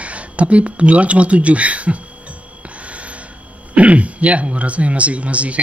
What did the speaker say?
Tapi penjualan cuma 7. Ya, gue rasanya masih.